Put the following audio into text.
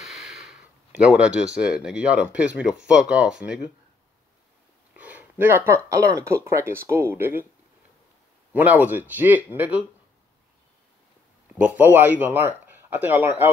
That's what I just said, nigga. Y'all done pissed me the fuck off, nigga. Nigga, I learned to cook crack at school, nigga. When I was a jit, nigga. Before I even learned, I think I learned.